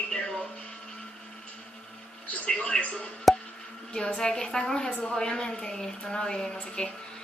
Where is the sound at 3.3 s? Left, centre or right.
Centre.